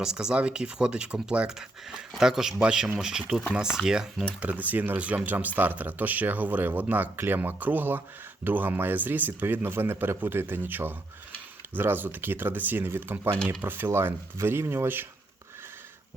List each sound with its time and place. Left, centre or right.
0.0 s speech: centre
4.4 s a man's voice: right